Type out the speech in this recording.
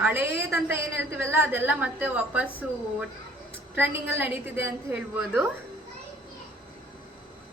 ಹಳೇದಂತ ಏನು ಹೇಳ್ತೀವಲ್ಲ, ಅದೆಲ್ಲ ಮತ್ತೆ ವಾಪಸ್ಸು ಟ್ರೆಂಡಿಂಗಲ್ಲಿ ನಡೀತಿದೆ ಅಂತ ಹೇಳ್ಬೋದು.